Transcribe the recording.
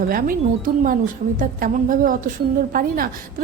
আমি নতুন মানুষ, আমি তার তেমনভাবে অত সুন্দর পারি না। তবে।